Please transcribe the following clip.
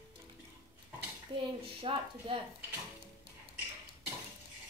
Being shot to death.